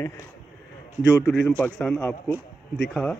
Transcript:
जो टूरिज़्म पाकिस्तान आपको दिखा।